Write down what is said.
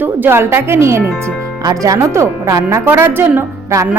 জলটাকে নিয়ে নিচ্ছি। আর জানো তো, রান্না করার জন্য রান্না